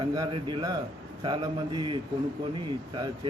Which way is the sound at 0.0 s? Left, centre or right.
Centre.